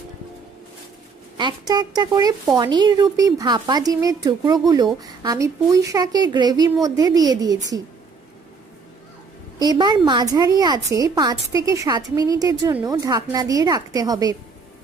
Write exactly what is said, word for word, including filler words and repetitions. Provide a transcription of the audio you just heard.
একটা একটা করে পনির রূপী ভাপা ডিমের টুকরোগুলো আমি পুঁই শাকের গ্রেভির মধ্যে দিয়ে দিয়েছি। এবার মাঝারি আঁচে পাঁচ থেকে সাত মিনিটের জন্য ঢাকনা দিয়ে রাখতে হবে।